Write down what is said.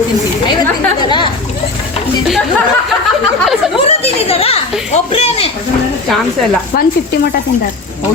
50 ತಿಂದಿದ್ದಾರಾ? 100 ತಿಂದಿದ್ದಾರಾ? ಒಬ್ರೇನೆ? Chance ಇಲ್ಲ. 150 ಮಟ ತಿಂದಾರ.